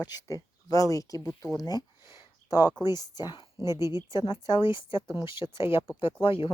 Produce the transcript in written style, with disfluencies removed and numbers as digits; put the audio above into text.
Бачите, великі бутони. Так, листя. Не дивіться на це листя, тому що це я попекла його.